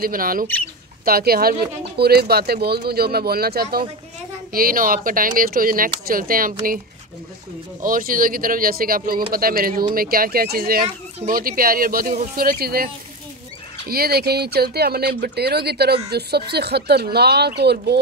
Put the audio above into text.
बना लूँ ताकि हर पूरे बातें बोल दूँ जो मैं बोलना चाहता हूँ, यही ना हो आपका टाइम वेस्ट हो जाए। नेक्स्ट चलते हैं अपनी और चीज़ों की तरफ। जैसे कि आप लोगों को पता है मेरे ज़ू में क्या क्या चीज़ें हैं, बहुत ही प्यारी और बहुत ही खूबसूरत चीज़ें हैं। ये देखें, चलते हैं अपने बटेरों की तरफ जो सबसे ख़तरनाक और बहुत।